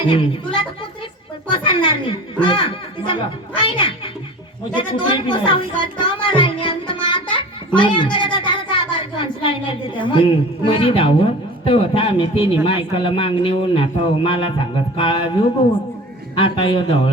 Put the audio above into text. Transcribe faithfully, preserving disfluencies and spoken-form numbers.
हम्म. तुला तर कुत्री पसंदणार नाही. हा, तिचं हाय ना. त्याचं म्हणजे कुत्री बी दोन पोसा होई का तो मला नाही आणि तर मग आता होय अंगाला तर त्याला दहा बारा जॉन्स लाईन देते मग. हम्म, मरी धाव तो होता आम्ही तिन्ही मायकल मागणी ना तो मला सांगत काळा जुग हो. आता यो धवळा.